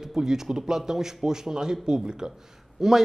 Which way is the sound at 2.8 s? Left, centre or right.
Centre.